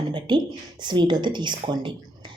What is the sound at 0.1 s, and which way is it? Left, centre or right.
Speech, centre.